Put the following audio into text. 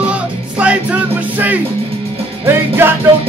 Slave to the machine. Ain't got no